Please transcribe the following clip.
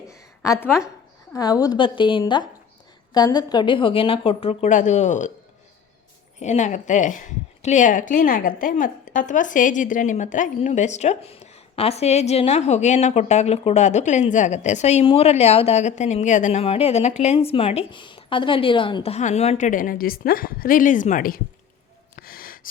ಅಥವಾ ಊದ್ಬತ್ತಿಯಿಂದ ಗಂಧದ ಕಡ್ಡಿ ಹೊಗೆನ ಕೊಟ್ಟರು ಕೂಡ ಅದು ಏನಾಗುತ್ತೆ, ಕ್ಲೀನ್ ಆಗುತ್ತೆ. ಮತ್ತು ಅಥವಾ ಸೇಜ್ ಇದ್ದರೆ ನಿಮ್ಮ ಹತ್ರ ಇನ್ನೂ ಬೆಸ್ಟು. ಆ ಸೇಜನ್ನ ಹೊಗೆಯನ್ನು ಕೊಟ್ಟಾಗಲೂ ಕೂಡ ಅದು ಕ್ಲೆನ್ಸ್ ಆಗುತ್ತೆ. ಸೊ ಈ ಮೂರಲ್ಲಿ ಯಾವುದಾಗುತ್ತೆ ನಿಮಗೆ ಅದನ್ನು ಮಾಡಿ, ಅದನ್ನು ಕ್ಲೆನ್ಸ್ ಮಾಡಿ, ಅದರಲ್ಲಿರೋ ಅಂತಹ ಅನ್ವಾಂಟೆಡ್ ಎನರ್ಜೀಸ್ನ ರಿಲೀಸ್ ಮಾಡಿ.